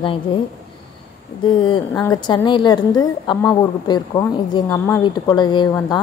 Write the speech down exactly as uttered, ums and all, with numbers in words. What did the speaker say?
தான் இது. இது நாங்கள் சென்னையிலேருந்து அம்மா ஊருக்கு போயிருக்கோம். இது எங்கள் அம்மா வீட்டு குல தெய்வம் தான்.